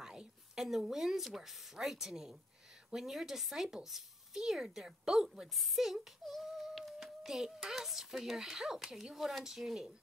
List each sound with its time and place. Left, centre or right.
0.0 s speech: centre